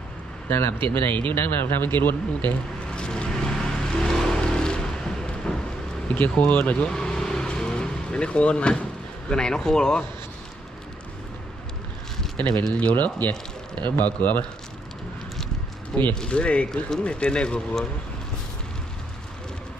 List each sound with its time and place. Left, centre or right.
0.5 s speech: left
1.1 s speech: left
3.0 s vehicle: left
6.1 s speech: left
6.9 s vehicle: centre
9.3 s speech: centre
12.9 s speech: left
15.9 s speech: centre
16.3 s speech: left